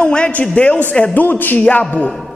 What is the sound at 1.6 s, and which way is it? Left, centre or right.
Speech, left.